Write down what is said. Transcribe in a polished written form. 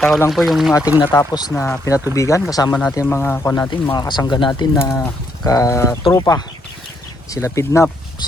Ko lang po yung ating natapos na pinatubigan. Kasama natin mga kuwan natin, mga kasangga natin na katropa. Sila Pidnap,